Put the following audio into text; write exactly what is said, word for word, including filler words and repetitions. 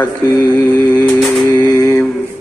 Hakim.